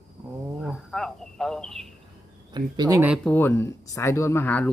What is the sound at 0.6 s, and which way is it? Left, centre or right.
Speech, centre.